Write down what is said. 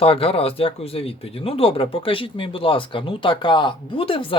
Так, гаразд, дякую за відповіді. Ну добре, покажіть мені, будь ласка, ну така буде взагалі.